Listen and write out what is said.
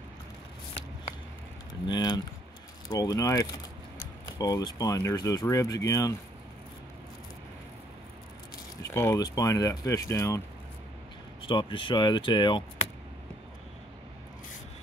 And then roll the knife, follow the spine. There's those ribs again. Just follow the spine of that fish down. Stop just shy of the tail.